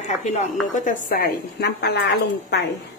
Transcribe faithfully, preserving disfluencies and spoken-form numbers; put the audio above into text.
ค่ะพี่น้องหนูก็จะใส่น้ำปลาร้าลงไป